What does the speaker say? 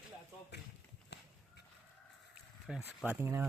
Friends பார்த்தீங்கன்னா.